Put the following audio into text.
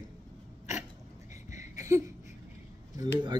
I